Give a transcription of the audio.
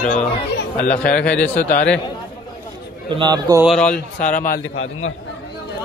अल्लाह खैर खैरियत से उतारे तो मैं आपको ओवरऑल सारा माल दिखा दूंगा।